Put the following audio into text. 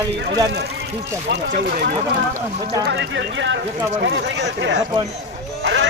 1000 ને 45, 14, 50, 51, 56.